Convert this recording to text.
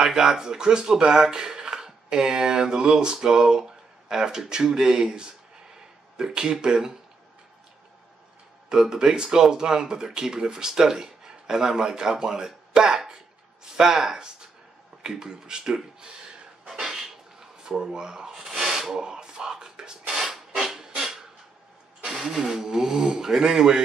I got the crystal back and the little skull after 2 days. They're keeping the big skull's done, but they're keeping it for study. And I'm like, I want it back fast. We're keeping it for study for a while. Oh, fuck, it pissed me off. Ooh. And anyway,